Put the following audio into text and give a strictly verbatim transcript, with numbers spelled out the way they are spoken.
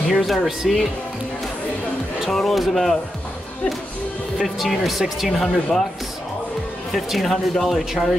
Here's our receipt. Total is about fifteen or sixteen hundred bucks. fifteen hundred dollar charge.